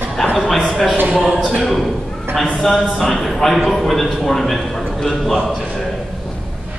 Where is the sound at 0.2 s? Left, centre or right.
Centre.